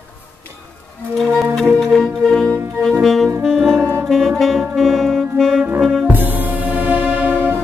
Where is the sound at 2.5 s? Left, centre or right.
Right.